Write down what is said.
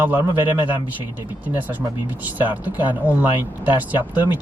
Sınavlarımı veremeden bir şekilde bitti. Ne saçma bir bitişse artık. Yani online ders yaptığım için.